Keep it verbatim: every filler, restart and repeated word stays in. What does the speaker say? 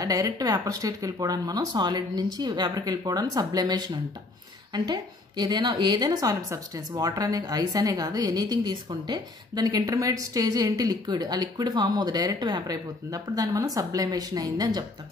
Direct vapour స్టేట్కి వెళ్ళిపోవడాన్ని మనం solid నుంచి వేపర్కి వెళ్ళిపోవడాన్ని సబ్లైమేషన్ అంటాం. అంటే ఏదైనా ఏదైనా solid substance, water అనే ఐస్ అనే కాదు, ఎనీథింగ్ తీసుకుంటే దానికి ఇంటర్మీడియట్ స్టేజ్ ఏంటి? లిక్విడ్. ఆ లిక్విడ్ ఫామ్ అవుతుంది, డైరెక్ట్ వేపర్ అయిపోతుంది. అప్పుడు దాన్ని మనం సబ్లైమేషన్ అయింది అని చెప్తాం.